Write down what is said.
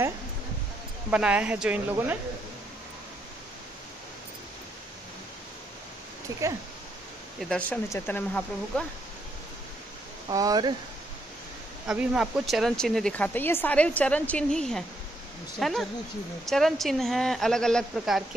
बनाया है जो इन लोगों ने, ठीक है। ये दर्शन है चैतन्य महाप्रभु का। और अभी हम आपको चरण चिन्ह दिखाते हैं। ये सारे चरण चिन्ह ही हैं, है ना? चरण चिन्ह हैं अलग अलग प्रकार के।